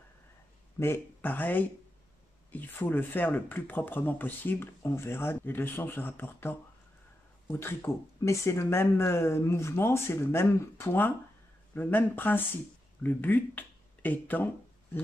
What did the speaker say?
Mais pareil, il faut le faire le plus proprement possible. On verra les leçons se rapportant au tricot. Mais c'est le même mouvement, c'est le même point, le même principe. Le but étant